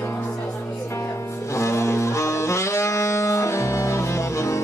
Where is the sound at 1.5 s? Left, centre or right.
Left.